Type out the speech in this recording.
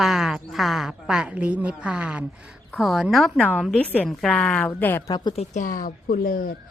าถาปรินิพพาน ขอนอบน้อมด้วยเสียงกล่าวแด่พระพุทธเจ้าผู้เลิศ